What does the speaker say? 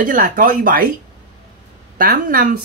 Đó chính là Core i7 85.